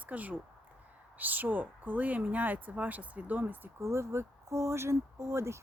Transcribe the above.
Скажу, що коли міняється ваша свідомість, і коли ви кожен подих